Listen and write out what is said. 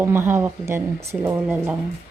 Humahawak dyan, si Lola lang.